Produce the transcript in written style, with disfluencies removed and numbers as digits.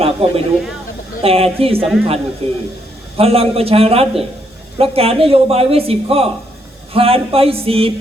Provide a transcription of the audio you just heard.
ล่าก็ไม่รู้ แต่ที่สำคัญคือ พลังประชารัฐเนี่ยประกาศนโยบายไว้10 ข้อ ผ่านไป4